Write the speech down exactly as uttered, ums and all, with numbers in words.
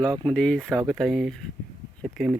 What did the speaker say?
ब्लॉगमध्ये स्वागत आहे शेतकरी.